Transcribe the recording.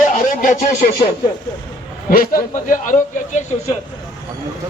आरोग्याचे शोषण. व्यसन म्हणजे आरोग्याचे शोषण.